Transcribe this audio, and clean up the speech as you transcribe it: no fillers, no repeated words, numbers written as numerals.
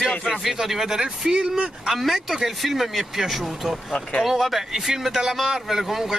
Io ho appena finito di vedere il film, ammetto che il film mi è piaciuto. Ok. Comunque, vabbè, i film della Marvel comunque.